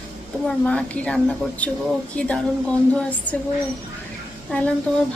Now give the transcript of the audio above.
তোমার মা কি রান্না করছো গো, কি দারুণ গন্ধ আসছে গো। আইলাম তোমার।